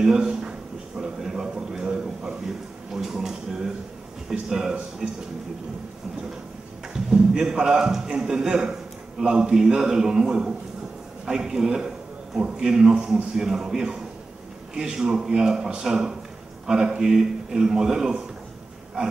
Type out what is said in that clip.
Ellas, pues para tener la oportunidad de compartir hoy con ustedes estas inquietudes. Muchas gracias. Bien, para entender la utilidad de lo nuevo hay que ver por qué no funciona lo viejo. ¿Qué es lo que ha pasado para que el modelo